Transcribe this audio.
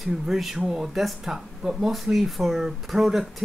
to virtual desktop, but mostly for productivity.